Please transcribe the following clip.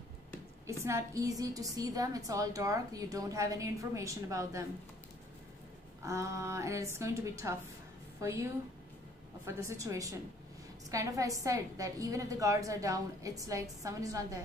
It's not easy to see them. It's all dark. You don't have any information about them. And it's going to be tough for you or for the situation. It's kind of, I said that even if the guards are down, it's like someone is not there.